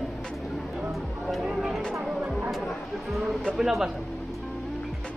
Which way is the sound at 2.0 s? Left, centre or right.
Centre.